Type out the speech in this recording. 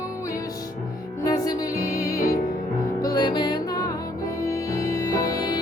Керуєш на землі племенами.